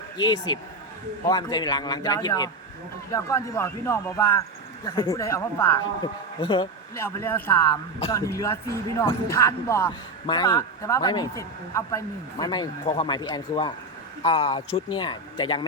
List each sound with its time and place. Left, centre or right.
0.2 s a man's voice: centre
6.4 s speech: left
7.0 s a man's voice: centre